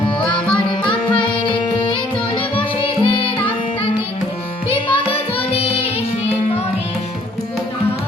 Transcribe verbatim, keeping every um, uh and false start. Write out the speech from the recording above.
আমার মাথায় রেখে চলবো সিধে রাস্তা দেখে, বিপদ যদি এসে পড়ে সরব না।